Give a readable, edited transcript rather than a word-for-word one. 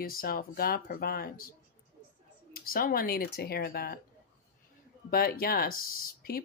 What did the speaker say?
Yourself. God provides. Someone needed to hear that. But yes, people.